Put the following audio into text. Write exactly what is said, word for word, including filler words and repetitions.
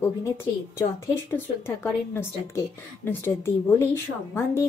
অভিনেত্রী যথেষ্ট শ্রদ্ধা করেন নুসরাতকে। নুসরাত দি বলেই সম্মান দিয়ে।